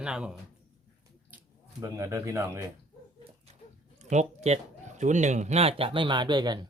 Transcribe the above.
หน้าผม เบิ่งเอาเด้อพี่น้องเอ้ย 6701 น่าจะไม่มาด้วยกัน